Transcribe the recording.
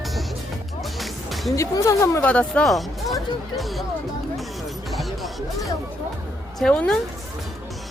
윤지 풍선 선물 받았어. 어, 좋겠어. 나는. 재호는?